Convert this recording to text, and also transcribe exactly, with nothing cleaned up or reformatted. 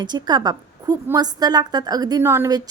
कबाब खूप मस्त लागतात, अगदी नॉनव्हेज.